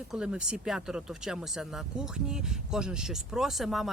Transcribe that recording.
Коли ми всі п'ятеро товчемося на кухні, кожен щось просить, мама.